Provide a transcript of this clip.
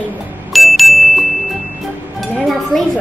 Banana flavor.